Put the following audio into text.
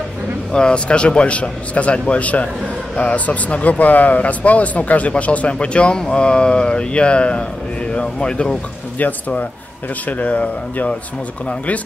Скажи больше, сказать больше. Собственно, группа распалась, ну, каждый пошел своим путем. Я и мой друг детства решили делать музыку на английском.